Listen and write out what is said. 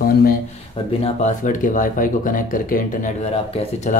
Phone में और बिना पासवर्ड के वाईफाई को कनेक्ट करके इंटरनेट वगैरह आप कैसे चला।